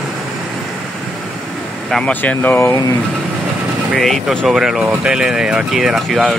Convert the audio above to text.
Estamos haciendo un videito sobre los hoteles de aquí de la ciudad de